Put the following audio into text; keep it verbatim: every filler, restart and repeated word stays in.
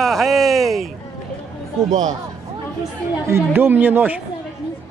Hej! Kuba. I dumnie noś.